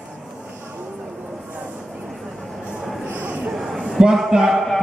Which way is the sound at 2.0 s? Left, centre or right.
Centre.